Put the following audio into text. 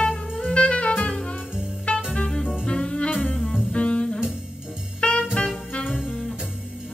(no speech)